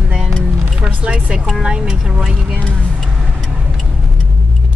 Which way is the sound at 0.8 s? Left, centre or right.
Right.